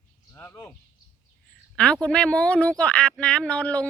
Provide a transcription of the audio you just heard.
ครับลุง เอาคุณแม่โมหนูก็อาบน้ำนอนลง